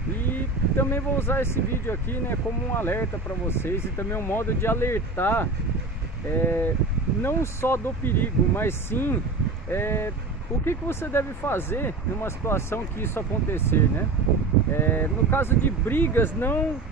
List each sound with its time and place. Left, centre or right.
0.2 s speech: left
7.2 s speech: left